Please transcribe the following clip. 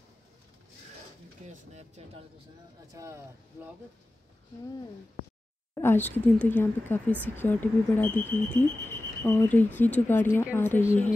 Snapchat वाले। अच्छा blog. आज के दिन तो यहाँ पे काफ़ी सिक्योरिटी भी बढ़ा दी गई थी। और ये जो गाड़ियाँ आ रही है।